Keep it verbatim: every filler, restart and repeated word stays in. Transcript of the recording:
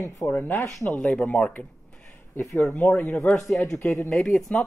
For a national labor market, if you're more university educated, maybe it's not.